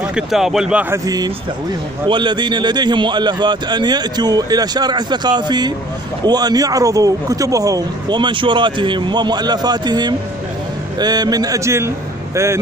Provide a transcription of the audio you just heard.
الكتاب والباحثين والذين لديهم مؤلفات أن يأتوا إلى شارع الثقافي وأن يعرضوا كتبهم ومنشوراتهم ومؤلفاتهم من أجل.